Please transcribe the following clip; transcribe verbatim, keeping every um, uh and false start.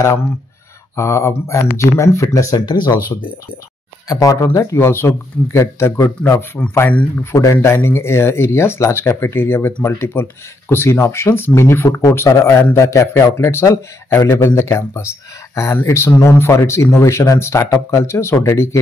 Um, uh, and gym and fitness center is also there. Apart from that, you also get the good uh, fine food and dining uh, areas, large cafeteria with multiple cuisine options, mini food courts are and the cafe outlets are available in the campus. And it's known for its innovation and startup culture. So dedicated.